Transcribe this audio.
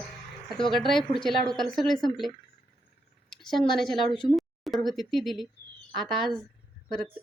आता बघा, ड्रायफ्रूटचे लाडू काल सगळे संपले. शेंगदाण्याच्या लाडूची मोठी होती ती दिली. आता आज परत.